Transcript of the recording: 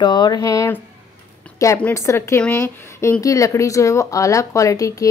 Door हैं, cabinets रखे हुए हैं। इनकी लकड़ी जो है वो आला क्वालिटी की।